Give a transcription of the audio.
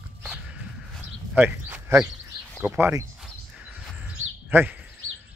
Hey, hey, go potty. Hey.